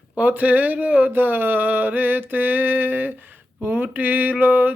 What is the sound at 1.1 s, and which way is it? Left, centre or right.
Mantra, right.